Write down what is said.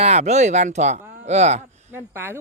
าบเลยวันเถาะ เออ แม่นปลาคือ